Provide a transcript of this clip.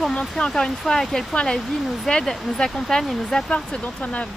Pour montrer encore une fois à quel point la vie nous aide, nous accompagne et nous apporte ce dont on a